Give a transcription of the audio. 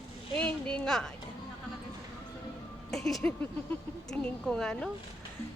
Eh, hindi nga. Nakalagay sa grocery. Tingin ko nga, no?